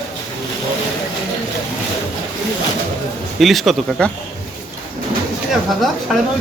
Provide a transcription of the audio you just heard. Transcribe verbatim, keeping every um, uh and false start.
ইলিশ কত কাকা?